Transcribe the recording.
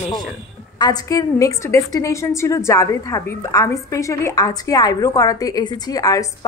আজকের next destination ছিল জাভেদ হাবিব। আমি স্পেশালি আজকে আইব্রো করাতে এসেছি আর।